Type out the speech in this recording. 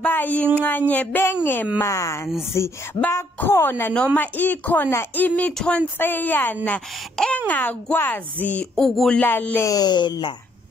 Bayinxanye bengemanzi, bakhona noma ikhona imithonseyana engakwazi ukulalela.